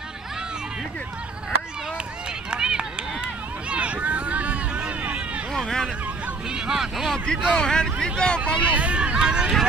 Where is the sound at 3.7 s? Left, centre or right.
Right.